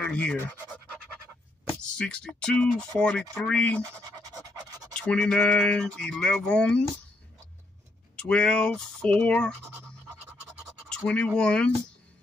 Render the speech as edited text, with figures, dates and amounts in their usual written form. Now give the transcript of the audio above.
Here. 62, 43, 29, 11, 12, 4, 21.